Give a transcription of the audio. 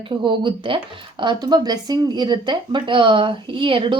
ಹೋಗುತ್ತೆ, ತುಂಬ ಬ್ಲೆಸ್ಸಿಂಗ್ ಇರುತ್ತೆ. ಬಟ್ ಈ ಎರಡು.